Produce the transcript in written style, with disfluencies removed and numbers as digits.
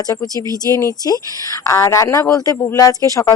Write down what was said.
কাচাকুচি ভিজিয়ে নিচ্ছি। আর রান্না বলতে বুবলা আজকে সকাল